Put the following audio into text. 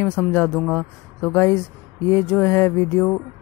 मैं समझा दूंगा। तो गाइज़ ये जो है वीडियो।